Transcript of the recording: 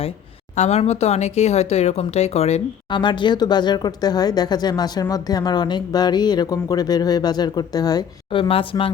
আমার মতো অনেকেই হয়তো এরকমটাই করেন। আমার যেহেতু বাজার করতে হয়, দেখা যায় মাসের মধ্যে আমার অনেকবারই এরকম করে বের হয়ে বাজার করতে হয়। তবে মাছ মাংস।